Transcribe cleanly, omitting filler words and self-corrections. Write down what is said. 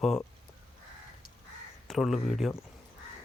അപ്പോൾ ഇത്രയുള്ളൂ വീഡിയോ.